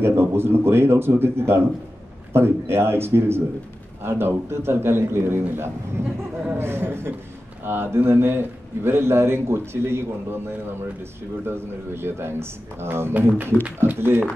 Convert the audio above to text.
Opposite കുറേ doubts ഒക്കെ കാണും. പറയും ആ എക്സ്പീരിയൻസ് പറയും. ആ ഡൗട്ട് തൽക്കാലം ക്ലിയർ ചെയ്യുന്നില്ല. ആദ്യം തന്നെ ഇവരെല്ലാരെയും കൊച്ചിയിലേക്ക് കൊണ്ടുവന്നതിന് നമ്മുടെ ഡിസ്ട്രിബ്യൂട്ടേഴ്സിന് ഒരു വലിയ thanks. Thank you. അതില്.